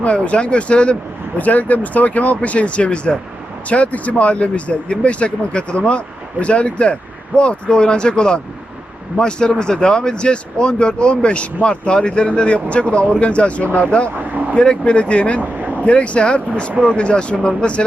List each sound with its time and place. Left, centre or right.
0.0 s speech: left
15.4 s speech: right
15.8 s speech: left